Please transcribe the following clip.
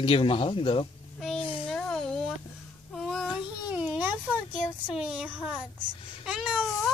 Give him a hug, though. I know. Well, he never gives me hugs. And I